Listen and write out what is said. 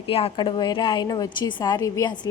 అక్కడ వేరే ఆయన వచ్చి సార్ ఇవి అసలు.